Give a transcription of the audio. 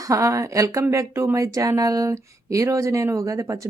Welcome back to my channel. ఈరోజు నేను ఉగాది పచ్చడి.